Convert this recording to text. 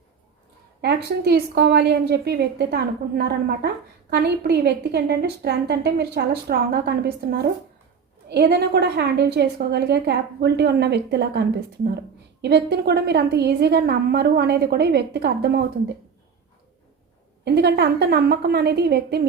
Action తీసుకోవాలి అని చెప్పి ఈ వ్యక్తి అయితే అనుకుంటున్నారనమాట. కానీ ఇప్పుడు ఈ వ్యక్తికి ఏంటంటే స్ట్రెంగ్త్ అంటే మీరు చాలా స్ట్రాంగ్గా కనిపిస్తున్నారు. ఏదైనా కూడా హ్యాండిల్ చేసుకోగలిగే క్యాపబిలిటీ ఉన్న వ్యక్తిలా కనిపిస్తున్నారు. ఈ వ్యక్తిని కూడా మీరు అంత ఈజీగా నమ్మరు అనేది కూడా ఈ వ్యక్తికి అర్థమవుతుంది. ఎందుకంటే అంత నమ్మకం అనేది ఈ వ్యక్తి.